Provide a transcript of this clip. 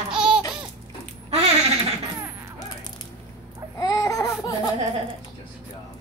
It's just a job.